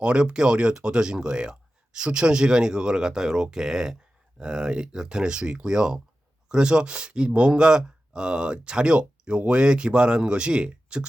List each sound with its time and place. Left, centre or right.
0.0 s speech: centre